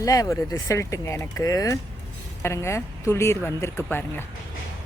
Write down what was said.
நல்ல ஒரு ரிசல்ட்டுங்க எனக்கு. பாருங்க, துளிர் வந்திருக்கு பாருங்க.